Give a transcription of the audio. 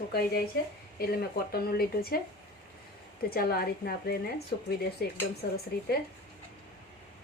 સુકાઈ જાય છે, એટલે મેં કોટનનું લીધું છે. તો ચાલો, આ રીતના આપણે એને સૂકવી દેશું એકદમ સરસ રીતે.